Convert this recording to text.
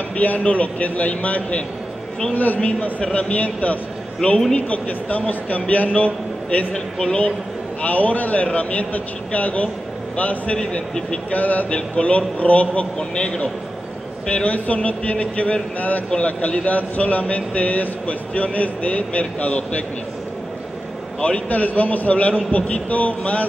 Cambiando lo que es la imagen. Son las mismas herramientas. Lo único que estamos cambiando es el color. Ahora la herramienta Chicago va a ser identificada del color rojo con negro. Pero eso no tiene que ver nada con la calidad, solamente es cuestiones de mercadotecnia. Ahorita les vamos a hablar un poquito más.